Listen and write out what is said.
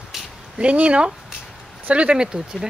Lenino, salutami tutti, dai.